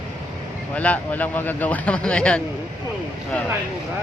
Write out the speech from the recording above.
Wala, walang magagawa mga yan. Ah.